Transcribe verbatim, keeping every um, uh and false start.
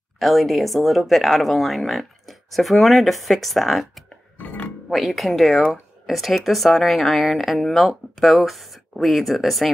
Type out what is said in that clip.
L E D is a little bit out of alignment. So if we wanted to fix that, what you can do is take the soldering iron and melt both leads at the same